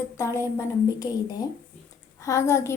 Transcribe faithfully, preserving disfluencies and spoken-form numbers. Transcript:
ಎಂಬ ನಂಬಿಕೆ ಇದೆ. ಹಾಗಾಗಿ.